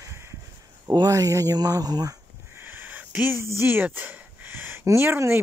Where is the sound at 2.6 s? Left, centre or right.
Right.